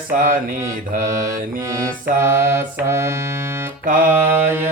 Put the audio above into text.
सा नि ध नि सा सा. काय.